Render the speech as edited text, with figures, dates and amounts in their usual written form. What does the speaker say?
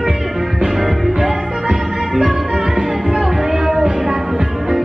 Let's go back, let's go back, let's go way, way back.